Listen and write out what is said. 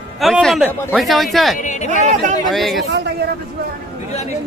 হয়েছে হয়েছে হয়ে গেছে।